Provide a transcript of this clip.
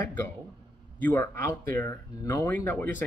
Go, you are out there knowing that what you're saying.